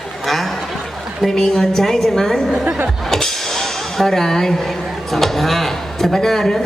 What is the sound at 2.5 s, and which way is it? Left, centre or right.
Speech, right.